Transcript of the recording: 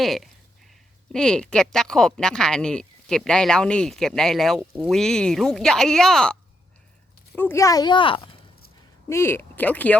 นี่เก็บตะขบนะคะ นี่ เก็บได้แล้วนี่ เก็บได้แล้ว อุ้ยลูกใหญ่อะ ลูกใหญ่อะ นี่เขียวเขียว。